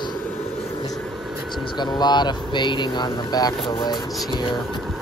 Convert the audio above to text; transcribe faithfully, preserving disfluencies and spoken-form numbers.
This one's got a lot of fading on the back of the legs here.